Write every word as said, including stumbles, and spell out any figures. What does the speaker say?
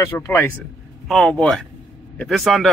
Replace it. Homeboy, if it's under